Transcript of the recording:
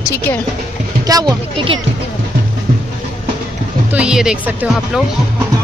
ठीक है, क्या हुआ टिकट? तो ये देख सकते हो आप लोग।